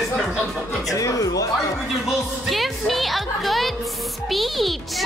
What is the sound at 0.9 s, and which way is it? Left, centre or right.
Speech, left.